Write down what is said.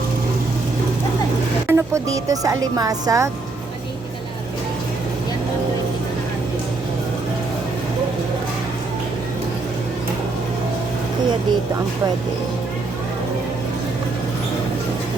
Ano po dito sa Alimasag? Kaya dito ang pwede.